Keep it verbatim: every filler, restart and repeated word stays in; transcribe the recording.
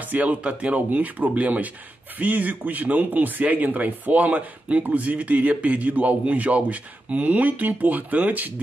Marcelo está tendo alguns problemas físicos, não consegue entrar em forma, inclusive teria perdido alguns jogos muito importantes.